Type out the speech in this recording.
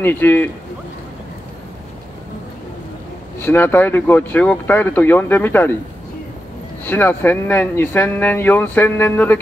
日、シナ大陸を中国大陸と呼んでみたり、シナ1000年、2000年、4000年の歴